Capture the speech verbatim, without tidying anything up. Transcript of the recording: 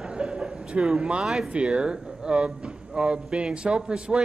To my fear of, of being so persuaded.